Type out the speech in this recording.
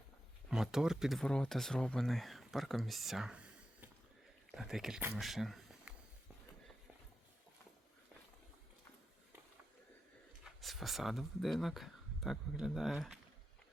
Мотор під ворота зроблений, паркомісця на декілька машин. З фасаду будинок так виглядає.